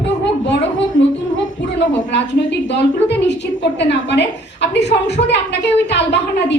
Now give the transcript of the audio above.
হোক, বড় হোক, নতুন হোক, পুরনো হোক, রাজনৈতিক দলগুলোতে নিশ্চিত করতে না পারেন, আপনি সংসদে আপনাকে ওই টালবাহানা।